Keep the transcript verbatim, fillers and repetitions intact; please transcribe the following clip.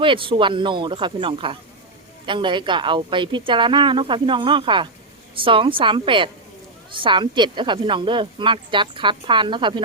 เวสสุวรรณโนเด้อค่ะพี่น้องค่ะ จังใดก็เอาไปพิจารณาเนาะค่ะพี่น้องเนาะค่ะสองสามแปด สามเจ็ดนะคะพี่น้องเด้อมักจัดคัดพันเนาะค่ะพี่